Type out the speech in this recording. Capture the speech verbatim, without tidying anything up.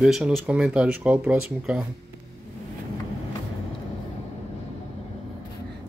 Deixa nos comentários qual é o próximo carro.